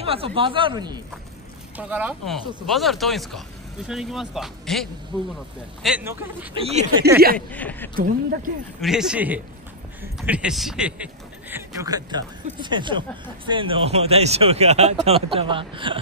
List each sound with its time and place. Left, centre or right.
0.0 s speech: right
1.8 s speech: centre
6.5 s speech: right
7.1 s speech: right
7.3 s speech: centre
7.9 s speech: right
8.8 s speech: centre; by 16.0 s right